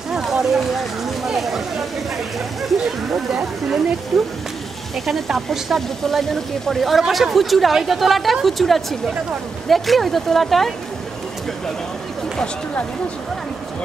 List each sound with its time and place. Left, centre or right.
0.1 s speech: centre